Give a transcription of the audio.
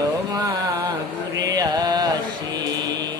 মা ঘুরে আসি।